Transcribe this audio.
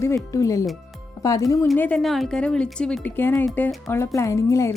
വെട്ടൂലല്ലോ. അപ്പോൾ അതിന് മുന്നേ തന്നെ ആൾക്കാരെ വിളിച്ച് വെട്ടിക്കാനായിട്ട് ഉള്ള പ്ലാനിങ്ങിലായിരുന്നു.